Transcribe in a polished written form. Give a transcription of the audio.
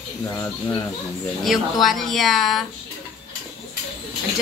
Lahat na. Nandiyan na. Yung tuwalya.